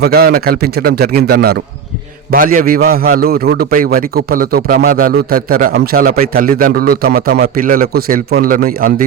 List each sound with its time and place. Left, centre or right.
0.0 s a man's voice: right